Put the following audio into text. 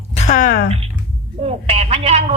ค่ะ เลข 8มันอยู่ทาง